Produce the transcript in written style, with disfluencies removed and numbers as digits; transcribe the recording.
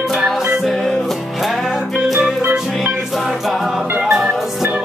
Myself, happy little trees like Bob Ross.